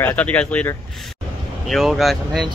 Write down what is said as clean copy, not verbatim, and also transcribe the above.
I'll talk to you guys later. Yo guys, I'm heading